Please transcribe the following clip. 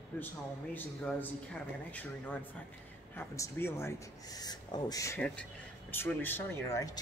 This is how amazing, guys, the Caribbean action, you know, in fact, happens to be like. Oh shit, it's really sunny, right?